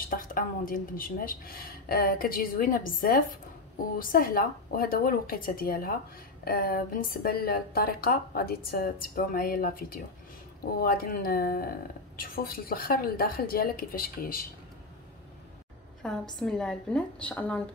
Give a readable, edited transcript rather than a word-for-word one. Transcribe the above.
Tarte amandine بالمشماش. كتجي زوينة بزاف وسهلة، وهذا هو الوقيته ديالها. بالنسبة للطريقة غادي تتبعوا معايا la vidéo وغادي تشوفوا في الآخر الداخل ديالها كيفاش كيجي. فبسم الله البنات، ان شاء الله.